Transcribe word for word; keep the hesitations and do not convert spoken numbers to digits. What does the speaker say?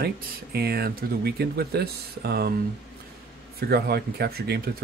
Night and through the weekend with this. Um, figure out how I can capture gameplay.